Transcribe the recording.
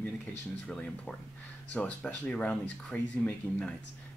Communication is really important. So especially around these crazy making nights,